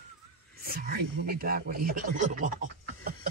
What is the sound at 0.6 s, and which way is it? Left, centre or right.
A man's voice, right.